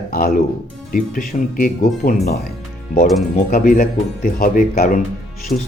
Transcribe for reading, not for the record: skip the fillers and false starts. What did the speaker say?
আলো। ডিপ্রেশনকে গোপন নয়, বরং মোকাবিলা করতে হবে, কারণ সুস্থ।